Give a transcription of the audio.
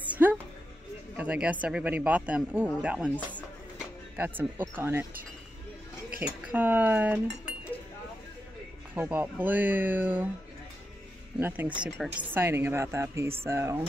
Because I guess everybody bought them. Ooh, that one's got some ook on it. Cape Cod, cobalt blue. Nothing super exciting about that piece though.